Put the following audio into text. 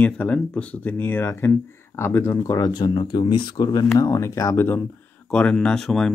ফেলেন, প্রস্তুতি নিয়ে রাখেন আবেদন করার জন্য। কেউ মিস করবেন না। অনেকে আবেদন করেন না সময়।